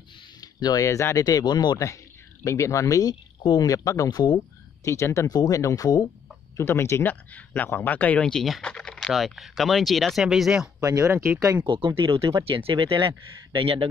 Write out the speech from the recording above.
Rồi ra DT41 này, bệnh viện Hoàn Mỹ, khu công nghiệp Bắc Đồng Phú, thị trấn Tân Phú, huyện Đồng Phú, trung tâm hành chính đó là khoảng 3 cây thôi anh chị nhé. Rồi, cảm ơn anh chị đã xem video và nhớ đăng ký kênh của công ty đầu tư phát triển CVT Land để nhận được.